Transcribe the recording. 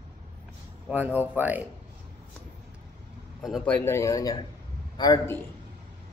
105. 105 na rin yung ano niya. RD.